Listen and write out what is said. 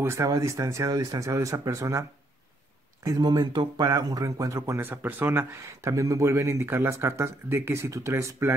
O estabas distanciado, distanciado de esa persona, es momento para un reencuentro con esa persona. También me vuelven a indicar las cartas de que si tú traes planes